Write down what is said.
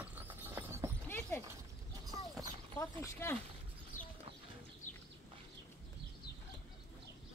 نیته. پاتش کن.